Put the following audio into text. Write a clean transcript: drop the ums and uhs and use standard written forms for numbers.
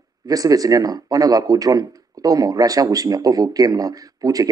vesüvetsüni no pano ghakhu drone kutomo Russia ghushimi qo vu camp lo pucheke.